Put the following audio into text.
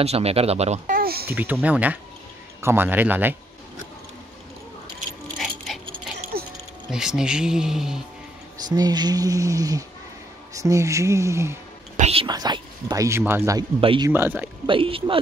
Končno mi je grda barva. Ti bi to imel, ne? Kaj ma naredila, lej? Lej, sneži, sneži, sneži. Bež mazaj, bež mazaj, bež mazaj, bež mazaj.